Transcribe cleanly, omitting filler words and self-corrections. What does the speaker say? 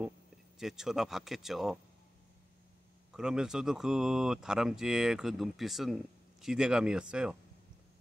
이제 쳐다봤겠죠. 그러면서도 그 다람쥐의 그 눈빛은 기대감이었어요.